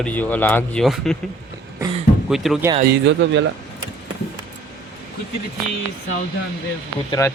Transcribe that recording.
કરજો, ઓલા હાંકજો. કૂતરું ક્યાં હજી જોતો પેલા. કૂતરીથી સાવધાન રહેવું. કૂતરા.